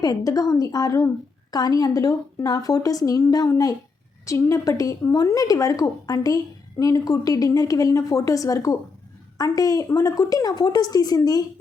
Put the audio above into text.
పెద్దగా ఉంది ఆ రూమ్, కానీ అందులో నా ఫొటోస్ నిండా ఉన్నాయి. చిన్నప్పటి మొన్నటి వరకు, అంటే నేను కుట్టి డిన్నర్కి వెళ్ళిన ఫొటోస్ వరకు. అంటే మొన్న కుట్టి నా ఫొటోస్ తీసింది.